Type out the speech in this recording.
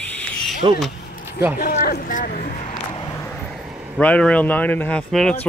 Oh, gosh. Right around 9.5 minutes.